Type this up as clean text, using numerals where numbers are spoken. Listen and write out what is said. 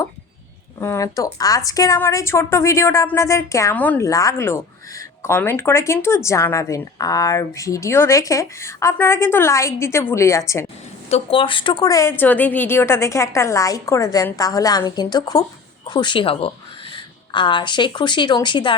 তো আজকের আমার এই ছোট্ট ভিডিওটা আপনাদের কেমন লাগলো কমেন্ট করে কিন্তু জানাবেন। আর ভিডিও দেখে আপনারা কিন্তু লাইক দিতে ভুলে যাচ্ছেন, তো কষ্ট করে যদি ভিডিওটা দেখে একটা লাইক করে দেন তাহলে আমি কিন্তু খুব খুশি হব। আর সেই খুশির অংশীদার।